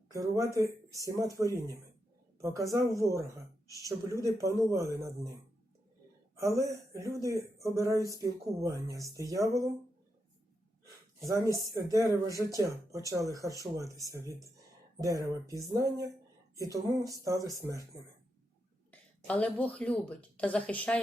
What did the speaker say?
Керувати всіма творіннями, показав ворога, щоб люди панували над ним. Але люди обирають спілкування з дияволом, замість дерева життя почали харчуватися від дерева пізнання і тому стали смертними. Але Бог любить та захищає.